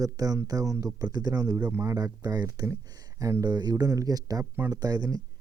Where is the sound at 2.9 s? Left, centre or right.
Right.